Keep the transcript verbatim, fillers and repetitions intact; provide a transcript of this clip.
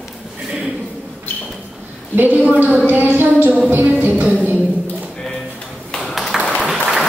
메리골드 호텔 현종필 대표님. 네.